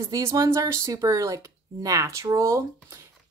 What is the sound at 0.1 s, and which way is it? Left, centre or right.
Speech, right.